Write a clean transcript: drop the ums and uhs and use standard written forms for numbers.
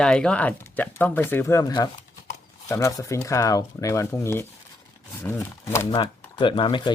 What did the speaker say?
ก็อาจจะต้องไปซื้อเพิ่มนะครับ สำหรับสฟิงค์คาวในวันพรุ่งนี้ แน่นมากเกิดมาไม่เคย